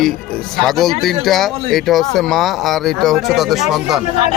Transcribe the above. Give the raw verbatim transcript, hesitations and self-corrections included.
ছাগল তিনটা, এটা হচ্ছে মা আর এটা হচ্ছে তাদের সন্তান।